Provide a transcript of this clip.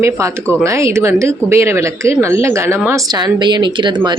பார்த்துக்கோங்க. இது வந்து குபேர விளக்கு, நல்ல கனமாக ஸ்டாண்ட் பையாக நிற்கிறது மாதிரி.